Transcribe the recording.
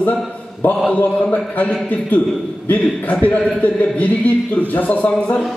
Бак кылып атканда коллективдүү бир кооперативдерге биригип туруп жасасаңыздар.